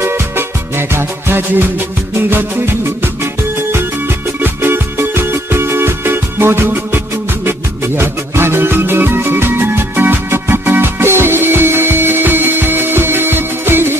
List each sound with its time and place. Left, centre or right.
0.0 s music: right
4.4 s music: right